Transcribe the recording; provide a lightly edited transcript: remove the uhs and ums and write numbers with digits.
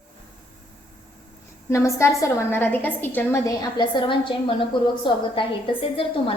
नमस्कार सर्वांना, राधिकास किचनमध्ये आपल्या सर्वांचे मनपूर्वक स्वागत आहे. तसेच जर तुम्हाला